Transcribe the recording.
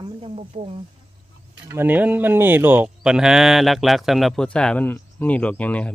มันจั่งบ่ป่ง บัดนี้มันมีโรคปัญหาหลักๆ สำหรับพุทรามันมีโรคหยังแหน่ครับ